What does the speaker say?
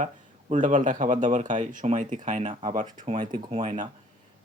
উল্টাপাল্টা খাবার দাবার খায়, সময়তে খায় না, আবার সময়তে ঘুমায় না।